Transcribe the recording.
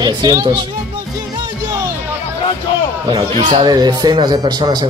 De cientos, bueno, quizá de decenas de personas en